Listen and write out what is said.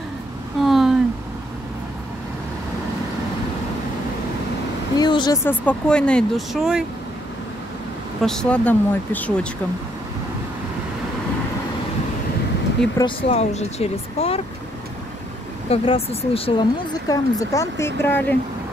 Ой. И уже со спокойной душой пошла домой пешочком. И прошла уже через парк. Как раз услышала музыка, музыканты играли.